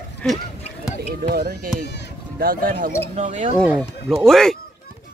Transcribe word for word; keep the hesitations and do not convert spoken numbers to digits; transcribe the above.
Pati ron kay dagan habugno kayo. Oh, lo uy.